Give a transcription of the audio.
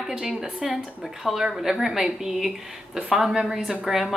Packaging, the scent, the color, whatever it might be, the fond memories of grandma.